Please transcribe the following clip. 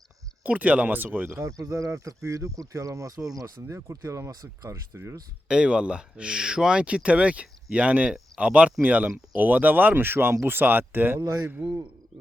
Kurt yalaması koyduk. Karpuzlar artık büyüdü. Kurt yalaması olmasın diye kurt yalaması karıştırıyoruz. Eyvallah. Şu anki tevek, yani abartmayalım. Ovada var mı şu an bu saatte? Vallahi bu